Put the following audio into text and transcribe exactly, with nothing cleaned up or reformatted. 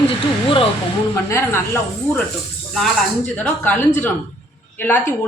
கழிஞ்சிட்டு ஊற வைப்போம். மூணு மணி நேரம் நல்லா ஊறட்டும். நாலு அஞ்சு தடவை கழிஞ்சிடணும் எல்லாத்தையும்.